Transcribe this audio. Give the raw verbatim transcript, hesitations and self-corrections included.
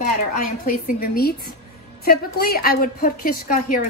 Batter, I am placing the meat. Typically, I would put kishka here.